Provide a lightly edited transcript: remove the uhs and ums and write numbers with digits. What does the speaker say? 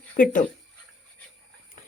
കിട്ടും.